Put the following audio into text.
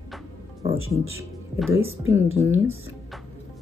Ó, gente, é dois pinguinhos.